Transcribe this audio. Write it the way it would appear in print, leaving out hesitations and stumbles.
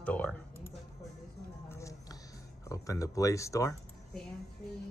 Store. Open the Play Store.